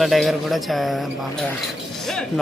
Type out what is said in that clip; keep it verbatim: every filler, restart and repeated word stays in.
Tiger కూడా చా బాగా.